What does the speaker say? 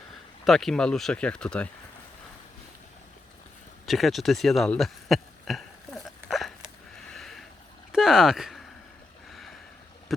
Taki maluszek jak tutaj. Ciekawe, czy to jest jadalne. Tak.